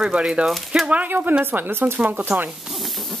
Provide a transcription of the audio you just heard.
Everybody, though. Here, why don't you open this one? This one's from Uncle Tony.